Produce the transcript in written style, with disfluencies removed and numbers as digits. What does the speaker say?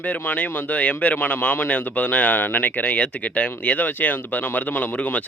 எம்பெருமானையும் வந்து எம்பெருமான மாமனை வந்து பார்த்தீங்கன்னா நினைக்கிறேன், ஏற்றுக்கிட்டேன். எதை வச்சே வந்து பார்த்தீங்கன்னா மருதமலை முருகமச்சான்.